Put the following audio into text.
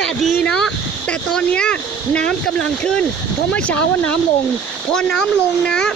ดีนะ แต่ตอนนี้น้ำกำลังขึ้น เพราะเมื่อเช้าว่าน้ำลง พอน้ำลงนะ